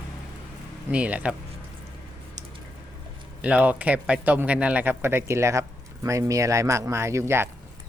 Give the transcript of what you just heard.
นี่แหละครับ เราแค่ไปต้มแค่นั้นแหละครับ ก็ได้กินแล้วครับ ไม่มีอะไรมากมายยุ่งยาก